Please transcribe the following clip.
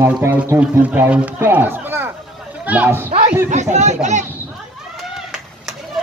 Foul, 2 team foul, stop. Last 55 seconds.